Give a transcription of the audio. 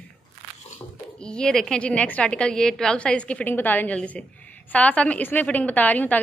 ये देखें जी next article, ये 12 साइज़ की फिटिंग बता रहे हैं जल्दी से, साथ साथ मैं इसलिए फिटिंग बता रही हूँ ताकि।